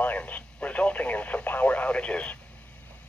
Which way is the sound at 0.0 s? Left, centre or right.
Left.